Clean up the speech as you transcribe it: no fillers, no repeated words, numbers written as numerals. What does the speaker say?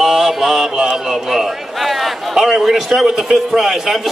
Blah, blah, blah, blah, blah. All right, we're going to start with the fifth prize. I'm just